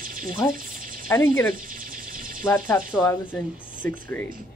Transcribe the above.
What? I didn't get a laptop till I was in 6th grade.